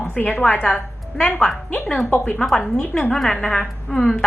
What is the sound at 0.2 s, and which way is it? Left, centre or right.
Speech, left.